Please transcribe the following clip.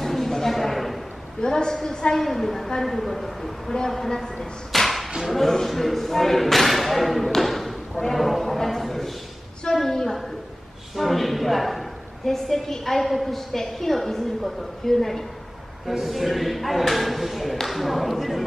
に従い。よろしく左右に分かるるごとくこれを放つべし。よろしく左右に分かるるごとくこれを放つべし。書にいわく。書にいわく。鉄石愛国して火のいずること急なり。鉄石愛国して火のいずる。